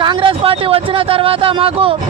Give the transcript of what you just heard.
Congress party వచ్చిన తర్వాత మాకు